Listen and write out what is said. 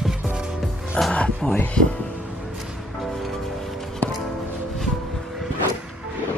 Ah, boy.